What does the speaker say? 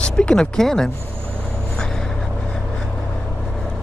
Speaking of Canon,